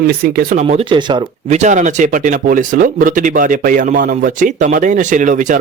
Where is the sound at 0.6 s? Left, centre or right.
Right.